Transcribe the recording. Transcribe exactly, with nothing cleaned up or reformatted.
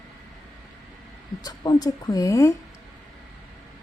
첫 번째 코에.